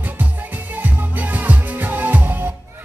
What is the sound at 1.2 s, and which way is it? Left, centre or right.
Music, right.